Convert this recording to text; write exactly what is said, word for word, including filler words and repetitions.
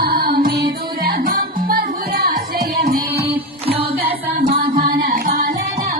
മേതുരഭം മധുരാശയമേ ലോക സമാധാന പാലന.